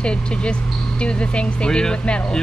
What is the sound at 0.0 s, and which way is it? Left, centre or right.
Speech, left.